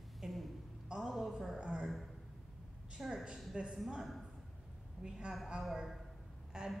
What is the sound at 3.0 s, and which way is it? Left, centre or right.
Speech, centre.